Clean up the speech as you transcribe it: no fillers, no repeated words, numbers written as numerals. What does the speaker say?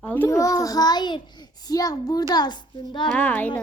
Aldın mı bir Yok tane? hayır. Siyah burada aslında. Ha, aynen.